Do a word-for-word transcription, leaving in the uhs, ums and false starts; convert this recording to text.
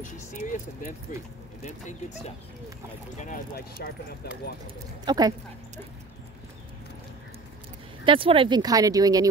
She's serious and then free, and then take good steps. Like we're gonna like sharpen up that walk a little. Okay. That's what I've been kind of doing anyway.